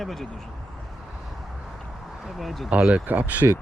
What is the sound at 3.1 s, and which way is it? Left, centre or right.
Speech, right.